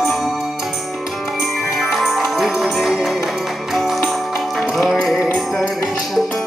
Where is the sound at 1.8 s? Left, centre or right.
Centre.